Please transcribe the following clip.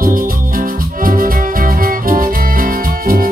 (no speech)